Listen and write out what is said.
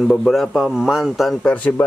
Beberapa mantan Persiba.